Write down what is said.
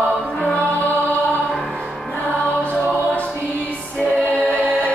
Now don't be scared.